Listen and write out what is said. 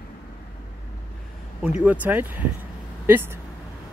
Und die Uhrzeit ist